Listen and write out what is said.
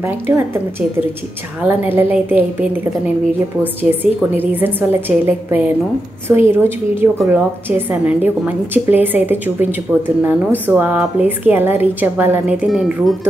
Back to అత్తమ్మ చేతి రుచి. చాలా నెలలు అయితే అయిపోయింది కదా నేను వీడియో పోస్ట్ చేసి, కొన్ని రీజన్స్ వల్ల చేయలేకపోయాను. సో ఈరోజు వీడియో ఒక వ్లాగ్ చేశానండి. ఒక మంచి ప్లేస్ అయితే చూపించబోతున్నాను. సో ఆ ప్లేస్కి ఎలా రీచ్ అవ్వాలనేది నేను రూట్తో